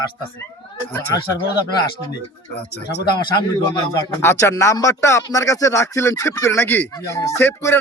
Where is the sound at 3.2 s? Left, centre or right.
Centre.